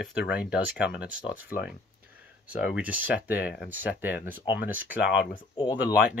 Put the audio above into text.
If the rain does come and it starts flowing. So we just sat there and sat there in this ominous cloud with all the lightning.